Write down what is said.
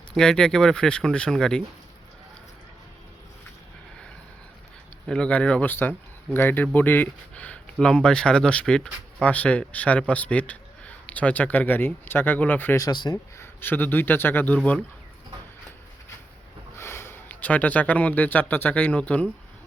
গাড়িটি একেবারে fresh condition গাড়ি। এলো গাড়ির অবস্থা। গাড়িটির বডি লম্বায় 10.5 ফিট, পাশে 5.5 ফিট, 6 চাকার গাড়ি। চাকাগুলো ফ্রেশ আছে, শুধু দুইটা চাকা দুর্বল। 6টা চাকার মধ্যে 4টা চাকাই নতুন।